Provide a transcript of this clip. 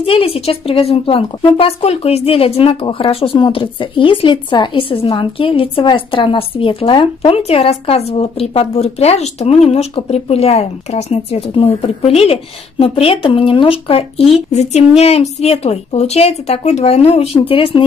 Изделие сейчас привязываем планку. Но поскольку изделие одинаково хорошо смотрится и с лица, и с изнанки, лицевая сторона светлая. Помните, я рассказывала при подборе пряжи, что мы немножко припыляем красный цвет. Вот мы его припылили, но при этом мы немножко и затемняем светлый. Получается такой двойной очень интересный